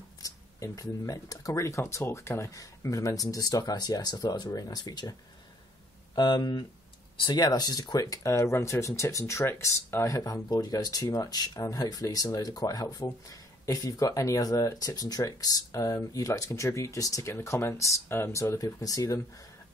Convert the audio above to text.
I really can't talk, can I? Implement into Stock ICS. I thought that was a really nice feature. So yeah, that's just a quick run through of some tips and tricks. I hope I haven't bored you guys too much, and hopefully some of those are quite helpful. If you've got any other tips and tricks you'd like to contribute, just stick it in the comments so other people can see them.